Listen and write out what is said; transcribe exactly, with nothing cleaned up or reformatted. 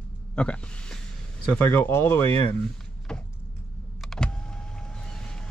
Okay. So if I go all the way in,